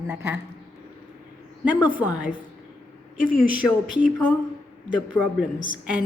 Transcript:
นะคะ Number five, if you show people the problems and